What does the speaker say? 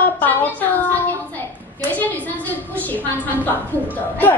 夏天想要穿牛仔，有一些女生是不喜欢穿短裤的。对。